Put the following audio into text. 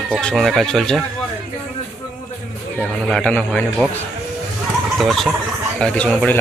Box বাঁধার কাজ চলছে, এখনও লাটানো হয়নি বক্স, দেখতে পাচ্ছ। আর কিছুক্ষণ পরে।